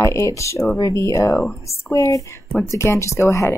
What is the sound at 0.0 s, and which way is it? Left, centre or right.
Speech, left.